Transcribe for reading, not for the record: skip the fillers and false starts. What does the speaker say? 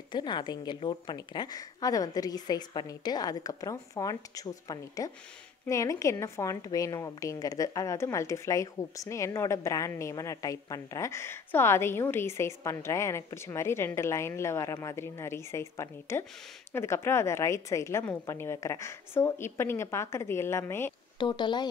நான் அதை இங்கே லோட் பண்ணிக்கிறேன். அதை வந்து ரீசைஸ் பண்ணிவிட்டு அதுக்கப்புறம் ஃபாண்ட் சூஸ் பண்ணிவிட்டு எனக்கு என்ன ஃபாண்ட் வேணும் அப்படிங்கிறது, அதாவது மல்டிஃப்ளை ஹூப்ஸ்னு என்னோடய பிராண்ட் நேமை நான் டைப் பண்ணுறேன். ஸோ அதையும் ரீசைஸ் பண்ணுறேன். எனக்கு பிடிச்ச மாதிரி ரெண்டு லைனில் வர மாதிரி நான் ரீசைஸ் பண்ணிவிட்டு அதுக்கப்புறம் அதை ரைட் சைடில் மூவ் பண்ணி வைக்கிறேன். ஸோ இப்போ நீங்கள் பார்க்குறது எல்லாமே டோட்டலாக.